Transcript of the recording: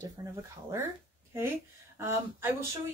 Different of a color. Okay, I will show you.